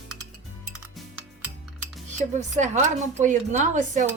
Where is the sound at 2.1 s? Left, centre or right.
Right.